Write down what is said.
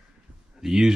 The